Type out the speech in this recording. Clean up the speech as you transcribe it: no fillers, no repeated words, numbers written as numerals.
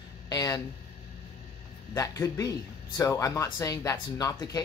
And that could be. So I'm not saying that's not the case.